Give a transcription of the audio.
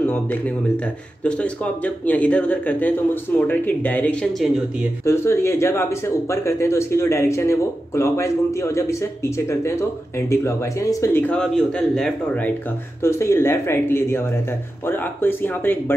Knob देखने को मिलता है। दोस्तों इसको आप जब इधर उधर करते हैं तो उस मोटर की डायरेक्शन चेंज होती है। तो दोस्तों ये जब आप इसे ऊपर करते हैं तो इसकी जो डायरेक्शन है वो क्लॉकवाइज घूमती है और जब इसे पीछे करते हैं तो एंटी क्लॉकवाइज, यानी इस पर लिखा हुआ भी होता है लेफ्ट और राइट का। तो दोस्तों ये लेफ्ट राइट के लिए दिया हुआ रहता है। और आपको इस यहाँ पर एक